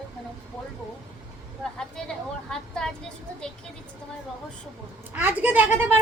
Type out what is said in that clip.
মানে বলবো, ওর হাতটা আজকে শুধু দেখিয়ে দিচ্ছি, তোমার রহস্য বলবো। আজকে দেখাতে পারবো।